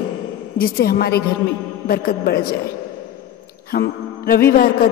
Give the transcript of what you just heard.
जिससे हमारे घर में बरकत बढ़ जाए। हम रविवार का।